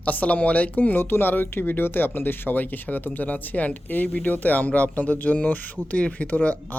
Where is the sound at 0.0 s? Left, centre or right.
Left.